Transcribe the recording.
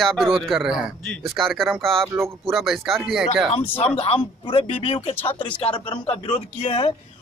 आप विरोध कर रहे हैं जी। इस कार्यक्रम का आप लोग पूरा बहिष्कार किए हैं क्या? हम पूरे बीबीयू के छात्र इस कार्यक्रम का विरोध किए हैं।